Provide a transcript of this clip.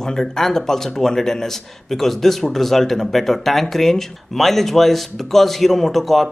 200 and the Pulsar 200 NS, because this would result in a better tank range. Mileage wise, because Hero MotoCorp